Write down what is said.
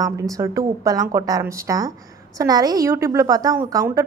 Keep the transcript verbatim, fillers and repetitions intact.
அப்படின்னு சொல்லிட்டு உப்பெல்லாம் கொட்ட ஆரம்பிச்சிட்டேன். ஸோ நிறைய யூடியூப்பில் பார்த்தா அவங்க கவுண்டர்.